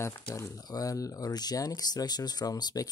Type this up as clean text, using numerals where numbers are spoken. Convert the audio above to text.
Organic structures from.